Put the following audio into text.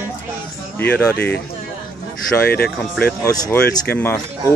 Hier da die Scheide komplett aus Holz gemacht.